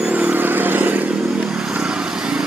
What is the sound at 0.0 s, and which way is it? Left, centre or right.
Vehicle, right.